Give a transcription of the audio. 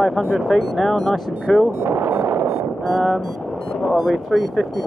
500 feet now, nice and cool. What are we, 350